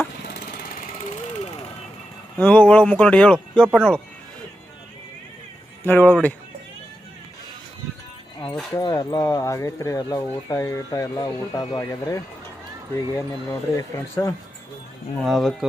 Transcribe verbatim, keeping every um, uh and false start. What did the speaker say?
ಹೋಗಿ ಒಳಗೆ ಮುಖ ನೋಡಿ, ಹೇಳು ಹೇಳಪ್ಪ, ನೋಡು, ನೋಡಿ ಒಳಗೆ ನೋಡಿ. ಅದಕ್ಕೆ ಎಲ್ಲ ಆಗೈತ್ರಿ, ಎಲ್ಲ ಊಟ ಗೀಟ ಎಲ್ಲ ಊಟ ಅದು ಆಗ್ಯದ್ರಿ. ಈಗ ಏನಿಲ್ಲ ನೋಡ್ರಿ ಫ್ರೆಂಡ್ಸ. ಅದಕ್ಕೆ.